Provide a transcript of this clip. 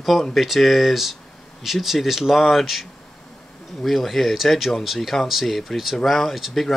Important bit is you should see this large wheel here. It's edge on, so you can't see it, but it's a big round.